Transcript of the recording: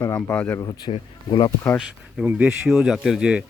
আম পাওয়া যাবে হচ্ছে গোলাপ খাস এবং দেশীয় জাতের যে।